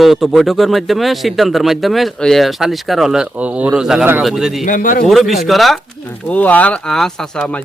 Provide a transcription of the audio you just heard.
তো বৈঠকের মাধ্যমে, সিদ্ধান্তের মাধ্যমে, ওই সালিশকার অলে ওর জাগা বুঝাই দি। ওরে 20 করা, ও আর আঁর চাচা।